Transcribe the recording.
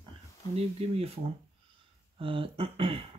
Give me your phone.